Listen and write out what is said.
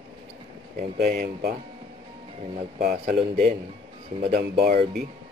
Siyempre, ayan pa. Ayan, nagpa-salon din si Madam Barbie.